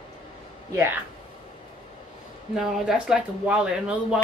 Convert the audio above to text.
Yeah. No, that's like a wallet. Another wallet.